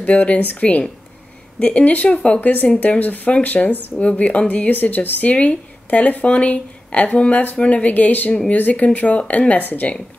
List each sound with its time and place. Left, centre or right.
0.0 s speech: left